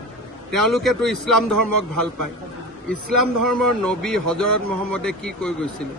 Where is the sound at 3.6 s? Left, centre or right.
Centre.